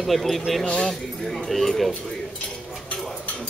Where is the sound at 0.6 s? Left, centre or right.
Left.